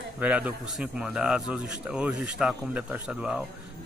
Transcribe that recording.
Vereador por 5 mandatos, hoje está como deputado estadual.